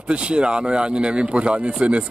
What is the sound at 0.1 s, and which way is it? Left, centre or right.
A man's voice, right.